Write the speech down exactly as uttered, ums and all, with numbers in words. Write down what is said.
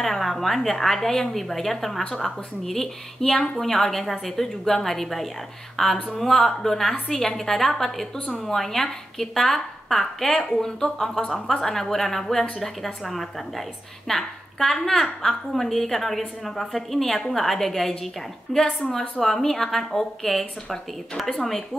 Relawan, nggak ada yang dibayar, termasuk aku sendiri yang punya organisasi itu juga nggak dibayar. Um, semua donasi yang kita dapat itu semuanya kita pakai untuk ongkos-ongkos anabul-anabul yang sudah kita selamatkan, guys. Nah, karena aku mendirikan organisasi non-profit ini, aku nggak ada gaji kan. Nggak semua suami akan oke seperti itu. Tapi suamiku